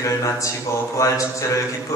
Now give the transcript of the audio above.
마치고 부활축제를 기쁘.